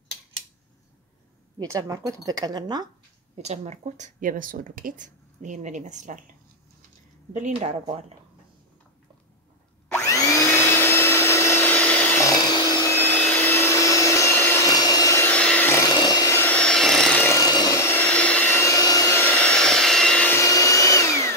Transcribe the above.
የጨመርኩት ብቅልና የጨመርኩት የበሶ ዱቄት ይህንን ይመስላል። Blend አደርገዋለሁ።